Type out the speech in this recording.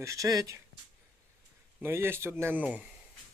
Блищить. Но є одне но.